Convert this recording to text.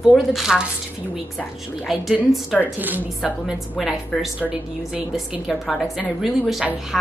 For the past few weeks, actually. I didn't start taking these supplements when I first started using the skincare products, and I really wish I